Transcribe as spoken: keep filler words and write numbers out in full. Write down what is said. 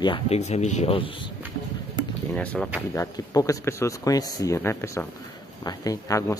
De artigos religiosos aqui nessa localidade que poucas pessoas conheciam, né, pessoal? Mas tem algumas.